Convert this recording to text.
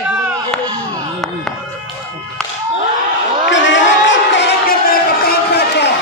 चलिए यहाँ पर स्वागत करते हैं कप्तान साहब का।